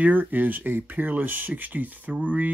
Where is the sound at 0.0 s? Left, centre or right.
Right.